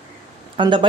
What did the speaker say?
அந்த